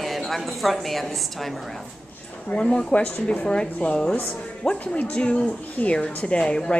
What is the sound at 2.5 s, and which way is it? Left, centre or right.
Speech, centre.